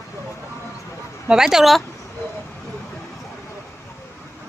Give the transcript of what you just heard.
ꯕꯥꯏ ꯕꯥꯏ ꯇꯧꯔꯣ꯫